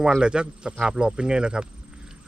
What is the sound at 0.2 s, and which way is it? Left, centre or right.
Speech, right.